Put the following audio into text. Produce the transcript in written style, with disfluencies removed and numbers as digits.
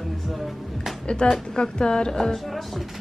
Это как-то.